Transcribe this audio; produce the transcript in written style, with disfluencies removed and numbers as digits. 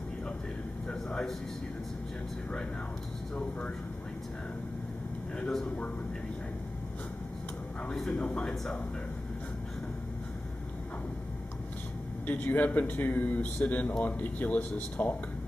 Be updated because the ICC that's in Gentoo right now is still version like 10, and it doesn't work with anything. So I don't even know why it's out there. Did you happen to sit in on Icculus's talk?